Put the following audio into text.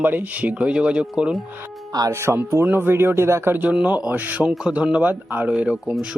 নাম্বারে শীঘ্রই যোগাযোগ করুন। আর সম্পূর্ণ ভিডিওটি দেখার জন্য অসংখ্য ধন্যবাদ। আরও এরকম।